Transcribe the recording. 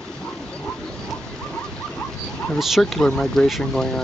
Have a circular migration going on.